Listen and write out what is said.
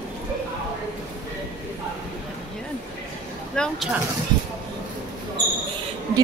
Ayan. Longchamp.